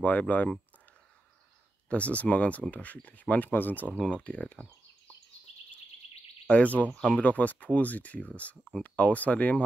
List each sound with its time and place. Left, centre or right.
0.0 s speech: left
1.9 s speech: left
6.4 s speech: left